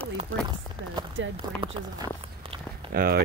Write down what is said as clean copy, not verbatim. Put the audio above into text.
Really breaks the dead branches off. Oh,